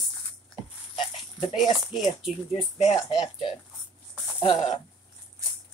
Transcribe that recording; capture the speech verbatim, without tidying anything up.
The best gift you can just about have to uh,